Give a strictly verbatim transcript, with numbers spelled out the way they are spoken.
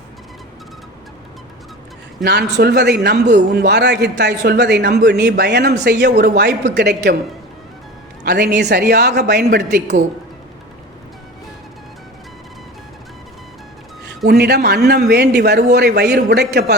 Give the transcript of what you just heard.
நான் சொல்வதை நம்பு, உன் வாராகித்தாய் சொல்வதை நம்பு. நீ பயணம் செய்ய ஒரு வாய்ப்பு கிடைக்கும், அதை நீ சரியாக பயன்படுத்திக்கோ. உன்னிடம் அன்னம் வேண்டி வருவோரை வயிறு உடைக்க.